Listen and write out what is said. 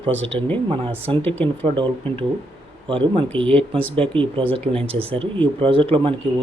Project అండి. మన Suntech infra development వారు మనకి 8 మంత్స్ బ్యాక్ ఈ ప్రాజెక్ట్ లాంచ్ చేశారు. ఈ ప్రాజెక్ట్లో మనకి